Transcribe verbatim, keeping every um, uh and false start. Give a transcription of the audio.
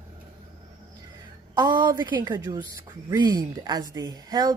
All the kinkajous screamed as they held